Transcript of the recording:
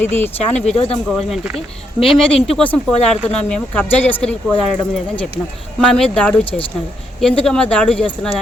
ఇది చాలా విరోధం గవర్నమెంట్కి. మేమేదో ఇంటి కోసం పోరాడుతున్నాం, మేము కబ్జా చేసుకుని పోరాడడం లేదని చెప్పినాం. మా మీద దాడులు చేసినారు. ఎందుకమ్మా దాడులు చేస్తున్నారు?